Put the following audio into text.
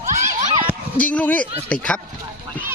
ยิงลูกนี้ติดครับ